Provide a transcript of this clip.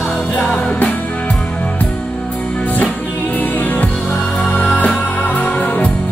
Před ním.